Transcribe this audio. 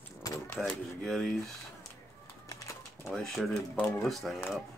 A little package of goodies. Well, they sure did bubble this thing up.